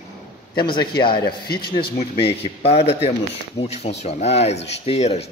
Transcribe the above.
Temos aqui a área fitness, muito bem equipada, temos multifuncionais, esteiras,